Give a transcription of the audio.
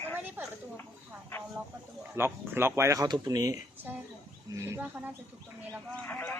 ก็ไม่ได้เปิดประตูค่ะเราล็อกประตู ล็อกไว้แล้วเขาทุบตรงนี้ ใช่ค่ะ อืม คิดว่าเขาน่าจะทุบตรงนี้แล้วก็น่าจะ